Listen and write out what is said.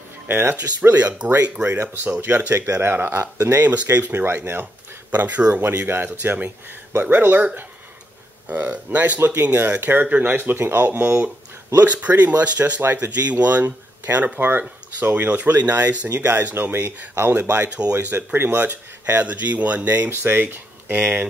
And that's just really a great, great episode. You got to check that out. The name escapes me right now, but I'm sure one of you guys will tell me. But Red Alert, nice looking character, nice looking alt mode. Looks pretty much just like the G1 counterpart. So, you know, it's really nice. And you guys know me, I only buy toys that pretty much have the G1 namesake. And